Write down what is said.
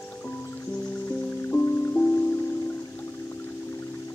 (no speech)